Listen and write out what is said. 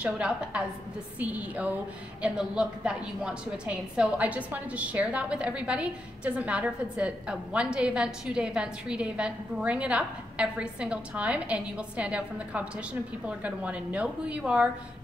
Showed up as the CEO and the look that you want to attain. So I just wanted to share that with everybody. It doesn't matter if it's a one-day event, two-day event, three-day event, bring it up every single time and you will stand out from the competition, and people are going to want to know who you are,